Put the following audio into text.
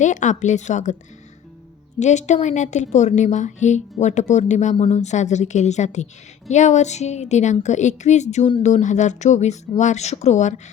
आपले स्वागत. ज्येष्ठ महिन्यातील पौर्णिमा ही वटपौर्णिमा म्हणून साजरी केली जाते. यावर्षी दिनांक 21 जून 2024, वार शुक्रवार.